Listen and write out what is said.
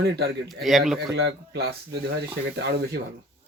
Target 1 লক্ষ। 1 lakh plus যদি হয় সেক্ষেত্রে আরো বেশি ভালো।